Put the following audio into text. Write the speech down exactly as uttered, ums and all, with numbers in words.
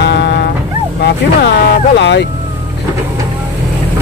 Mà kiếm có lời.